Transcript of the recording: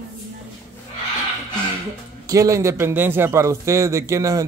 ¿Qué es la independencia para usted? ¿De quién es?